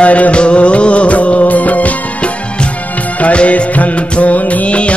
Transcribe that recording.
हो। کریس کنتو نی